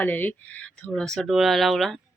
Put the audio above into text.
आलेली, थोडासा डोळा लावला.